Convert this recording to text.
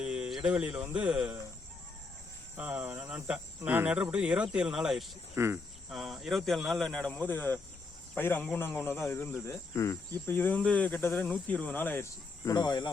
இடைவெளியில் வந்து நட்டேன். நான் நடப்பட்டு 27 நாள் ஆயிடுச்சு. 27 நாளில் நடும்போது பயிர் அங்கொன்று அங்கொன்று தான் இருந்தது. இப்போ இது வந்து கிட்டத்தட்ட 120 நாள் ஆயிடுச்சு. புடவாயெல்லாம்.